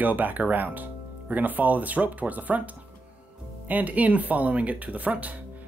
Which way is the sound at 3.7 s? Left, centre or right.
Right.